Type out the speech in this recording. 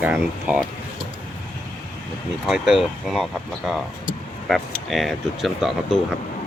การถอด มีคอยเตอร์ข้างนอกครับ แล้วก็แป๊บแอร์จุดเชื่อมต่อเข้าตู้ครับ